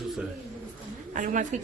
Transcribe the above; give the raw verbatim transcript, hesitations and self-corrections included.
Algo más que